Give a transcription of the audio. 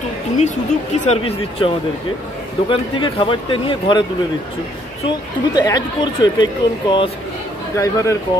তুমি শুধু কি সার্ভিস দিচ্ছ আমাদেরকে? দোকান থেকে খাবারটা নিয়ে ঘরে তুলে দিচ্ছ। সো তুমি তো অ্যাড করছো পেট্রোল কস্ট, ড্রাইভারের কস্ট।